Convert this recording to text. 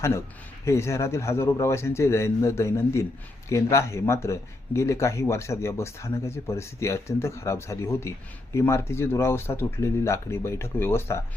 स्थानक हे शहरातील हजारो प्रवाशांचे दैनंदिन केंद्र आहे. मात्र गेले काही वर्षात या बसस्थानकाची परिस्थिती अत्यंत खराब झाली होती. इमारतीची दुरावस्था, तुटलेली लाकडी बैठक व्यवस्था.